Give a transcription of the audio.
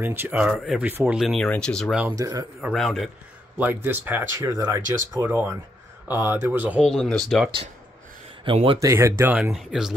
Inch or every 4 linear inches around it, like this patch here that I just put on. There was a hole in this duct, and what they had done is